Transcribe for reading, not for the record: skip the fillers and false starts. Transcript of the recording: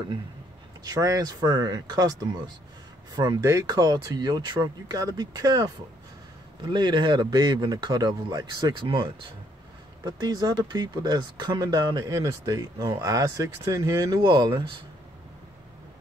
Transferring customers from their car to your truck, you got to be careful. The lady had a baby in the car that was like 6 months. But these other people that's coming down the interstate on I-610 here in New Orleans,